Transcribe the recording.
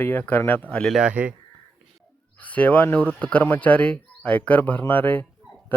करण्यात आलेले आहे. सेवानिवृत्त कर्मचारी, आयकर भरणारे.